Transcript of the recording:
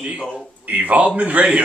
Evolvement Radio.